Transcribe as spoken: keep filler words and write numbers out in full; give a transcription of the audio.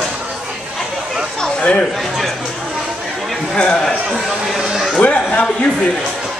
Hello. Well, how are you feeling?